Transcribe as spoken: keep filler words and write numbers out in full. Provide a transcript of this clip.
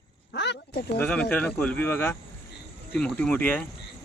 बघा मित्रांनो, कोलबी बघा, ती मोठी मोठी आहे.